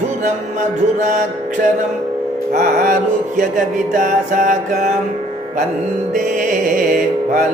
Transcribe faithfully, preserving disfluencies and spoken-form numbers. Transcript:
மதுரம் மதுராட்சரம் ஆருஹ்ய Kavitha சாகாம் வந்தே.